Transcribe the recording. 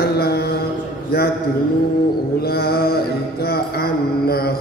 La yadhunnu ulaika.